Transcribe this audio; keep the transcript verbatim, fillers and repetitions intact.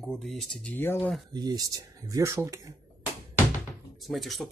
Годы есть одеяло, есть вешалки. Смотрите, что